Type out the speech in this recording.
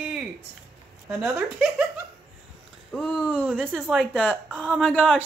Another pen. Ooh, this is like the, oh my gosh,